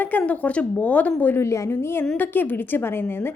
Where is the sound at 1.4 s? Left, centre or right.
Left.